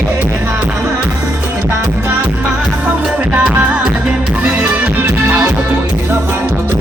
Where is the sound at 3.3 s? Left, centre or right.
Centre.